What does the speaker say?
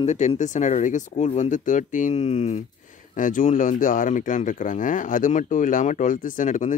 வந்து 10th standard வரைக்கும் school வந்து 13 ஜூனில் வந்து ஆரம்பிக்கலான்னு இருக்கிறாங்க. அது மட்டும் இல்லாமல் 12th ஸ்டாண்டர்டுக்கு வந்து.